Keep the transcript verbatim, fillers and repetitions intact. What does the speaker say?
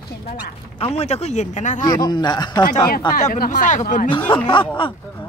เห็นบ่ล่ะ เอามือเจะคือเย็นกันนะท่าน เย็นนะ เจ้าเจ้าเป็นผู้ชายก็เป็นไม่ยิ่งไง